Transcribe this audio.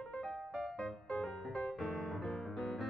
(no speech)